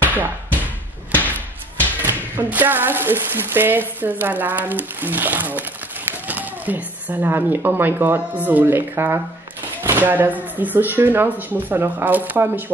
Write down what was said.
Ja. Und das ist die beste Salami überhaupt. Beste Salami. Oh mein Gott, so lecker. Ja, da sieht es nicht so schön aus. Ich muss da noch aufräumen. Ich